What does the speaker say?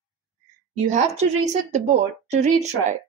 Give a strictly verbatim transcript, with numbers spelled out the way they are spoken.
You have to reset the board to retry.